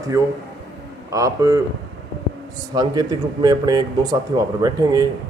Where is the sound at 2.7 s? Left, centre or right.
Centre.